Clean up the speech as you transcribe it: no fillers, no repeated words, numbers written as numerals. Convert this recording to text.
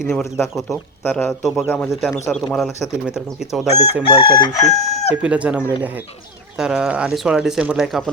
स्क्रीनवरती दाखवतो, तर तो बघा, म्हणजे त्यानुसार तुम्हाला लक्षात येईल मित्रांनो की 14 डिसेंबरच्या दिवशी हे पिलं जन्मलेले आहेत. तर आणि 16 डिसेंबरला एक आपण.